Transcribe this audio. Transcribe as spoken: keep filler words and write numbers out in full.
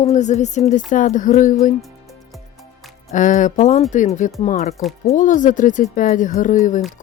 За вісімдесят гривень. Палантин від Марко Поло за тридцять п'ять гривень.